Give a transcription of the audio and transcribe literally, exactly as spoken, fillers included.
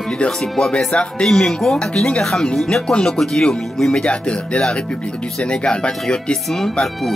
Leadership boobee sax day méngoo ak li nga xam ni nekkoon na ko ci réew mi, muy médiateur de la République du Sénégal. Patriotisme, parcours.